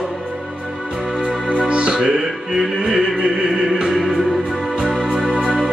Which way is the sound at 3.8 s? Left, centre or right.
Centre.